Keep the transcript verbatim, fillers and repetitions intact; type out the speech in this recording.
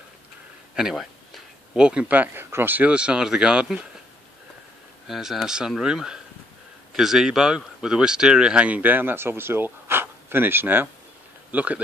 Anyway, walking back across the other side of the garden, there's our sunroom, gazebo with the wisteria hanging down. That's obviously all finished now. Look at